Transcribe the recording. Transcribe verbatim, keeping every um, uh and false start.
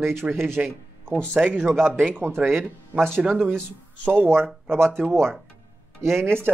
Nature Regen consegue jogar bem contra ele, mas tirando isso, só o War para bater o War. E aí neste.